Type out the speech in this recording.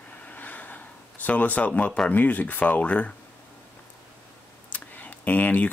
So let's open up our music folder, and you